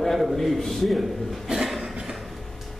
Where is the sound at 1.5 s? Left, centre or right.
Centre.